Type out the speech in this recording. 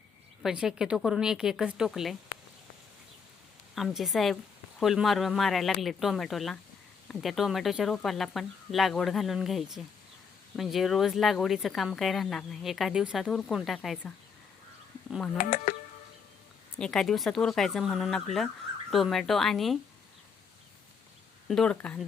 पण शक्यतो करून एक एकच टोकले. आमचे साहेब होल मारायला लागले टोमॅटोला आणि त्या टोमॅटोच्या रोपाला पण लागवड घालून घ्यायची, म्हणजे रोज लागवडीचं काम काही राहणार नाही, एका दिवसात उरकून टाकायचं. म्हणून एका दिवसात उरकायचं म्हणून आपलं टोमॅटो आणि दोडका.